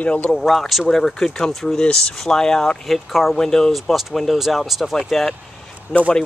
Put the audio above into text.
Little rocks or whatever could come through this, fly out, hit car windows, bust windows out and stuff like that. Nobody